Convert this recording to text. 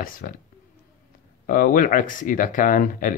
أسفل. والعكس إذا كان.